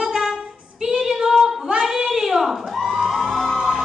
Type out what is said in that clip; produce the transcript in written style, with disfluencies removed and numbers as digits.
Спирину Валерию.